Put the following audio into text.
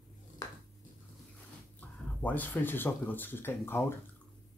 Well, let's finish this off because it's just getting cold.